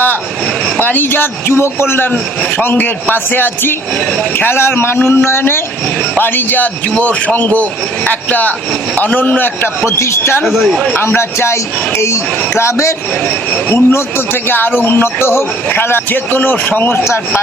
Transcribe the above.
পারিজাত যুব কল্যাণ সংঘের পাশে আছি। খেলার মান উন্নয়নে পারিজাত যুব সংঘ একটা অনন্য একটা প্রতিষ্ঠান। আমরা চাই এই ক্লাবের উন্নত থেকে আরও উন্নত হোক। খেলা যে কোনো সংস্থার।